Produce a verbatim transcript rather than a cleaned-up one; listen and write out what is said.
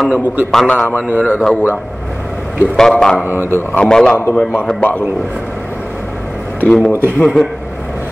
Mana Bukit Panah mana tak tahulah. Di Kelantan tu. Amalan tu memang hebat sungguh. Terima terima.